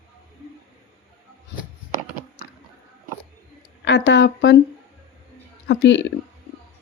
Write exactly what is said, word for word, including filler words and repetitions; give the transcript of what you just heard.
आता आपण आपली.